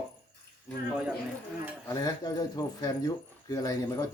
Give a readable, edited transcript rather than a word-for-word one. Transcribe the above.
พออยากไหม อะไรนะเจ้าโทรแฟนยุคืออะไรเนี่ยมันก็